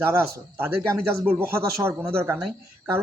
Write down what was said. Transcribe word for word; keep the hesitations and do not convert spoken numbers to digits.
যারা আছো তাদেরকে আমি জাস্ট বলবো হতাশ হওয়ার কোনো দরকার নাই, কারণ।